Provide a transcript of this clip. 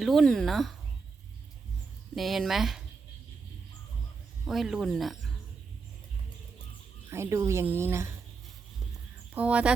รุ่นเนาะ นี่เห็นไหม วัยรุ่นอะ ให้ดูอย่างนี้นะ เพราะว่าถ้า